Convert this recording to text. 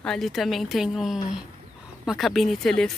Ali também tem uma cabine